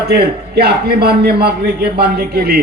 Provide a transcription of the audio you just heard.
वाटेल की आपली मान्य मागणी मान्य केली.